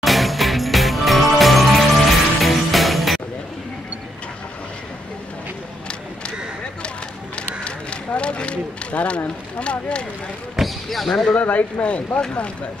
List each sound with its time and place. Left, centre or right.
0.0 s music: centre
7.3 s run: left
9.6 s speech: left
10.6 s basketball bounce: centre
11.4 s speech: left